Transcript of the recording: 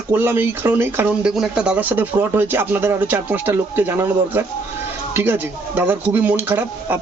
করলাম এই কারণেই, কারণ দেখুন একটা দাদার সাথে ফ্রড হয়েছে, আপনাদের আরও 4-5টা লোককে জানানো দরকার, ঠিক আছে? দাদার খুবই মন খারাপ।